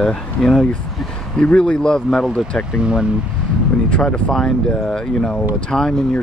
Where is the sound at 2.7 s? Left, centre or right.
Centre.